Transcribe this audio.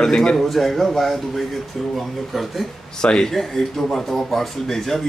कर देंगे। हो जाएगा, वाया दुबई के थ्रू हम लोग करते हैं। सही। ठीक है, एक दो मरतबा पार्सल भेजा भी।